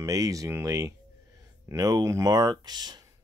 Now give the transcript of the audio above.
Amazingly, no marks.